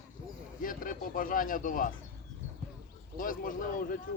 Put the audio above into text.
Є три побажання до вас. Хтось, можливо, вже чув.